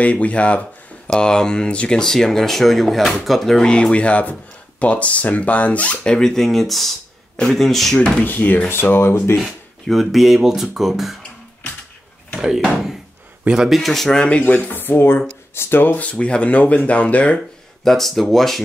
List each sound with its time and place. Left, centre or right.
0.0 s speech: left
6.1 s speech: centre
8.0 s speech: left
9.4 s speech: centre
12.4 s speech: centre
13.7 s speech: centre
14.5 s speech: left
17.8 s speech: centre